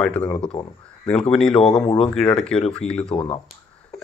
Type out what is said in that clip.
നിങ്ങൾക്ക് തോന്നും. നിങ്ങൾക്ക് പിന്നെ ഈ ലോകം മുഴുവൻ കീഴടക്കിയ ഒരു ഫീല് തോന്നാം.